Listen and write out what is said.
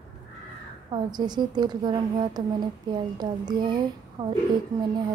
और जैसे ही तेल गर्म हुआ तो मैंने प्याज डाल दिया है और एक मैंने।